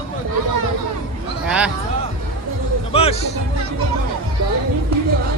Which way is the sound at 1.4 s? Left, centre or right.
Centre.